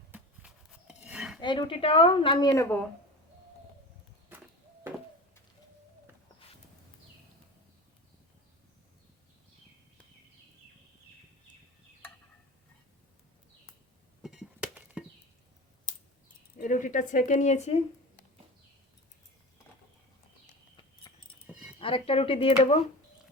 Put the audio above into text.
এই রুটিটাও নামিয়ে নেব। এই রুটিটা ছেঁকে নিয়েছি। আরেকটা রুটি দিয়ে দেবো।